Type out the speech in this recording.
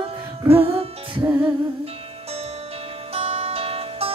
กรักเธอ